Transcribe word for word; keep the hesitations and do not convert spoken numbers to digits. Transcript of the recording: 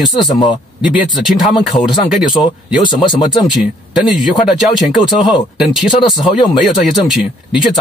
是什么？你别只听他们口头上跟你说有什么什么赠品，等你愉快的交钱购车后，等提车的时候又没有这些赠品，你去找。